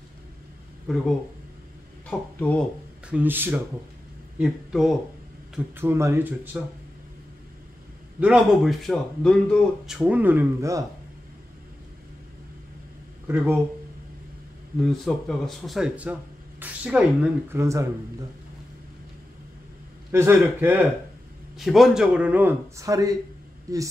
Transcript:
그리고 턱도 튼실하고 입도 두툼하니 좋죠. 눈 한번 보십시오. 눈도 좋은 눈입니다. 그리고 눈썹뼈가 솟아있죠. 투지가 있는 그런 사람입니다. 그래서 이렇게 기본적으로는 살이